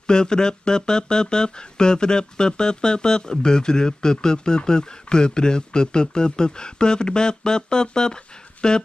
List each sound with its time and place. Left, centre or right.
0.0 s speech: left